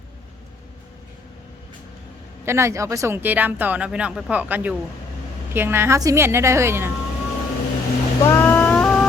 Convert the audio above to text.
จักหน่อยออกไปส่งเจ๊ดำต่อเนาะพี่น้อง ไปพ้อกันอยู่เถียงนา เฮาสิเมี้ยนแนวใดเฮ้ยนี่นะ ป๊า